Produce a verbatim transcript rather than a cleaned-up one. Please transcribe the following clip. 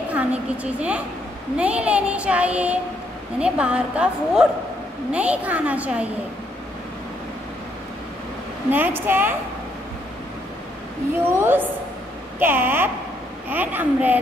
खाने की चीज़ें नहीं लेनी चाहिए, यानी बाहर का फूड नहीं खाना चाहिए। नेक्स्ट है use cap and umbrella.